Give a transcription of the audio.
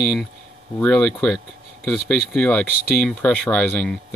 Really quick, because it's basically like steam pressurizing.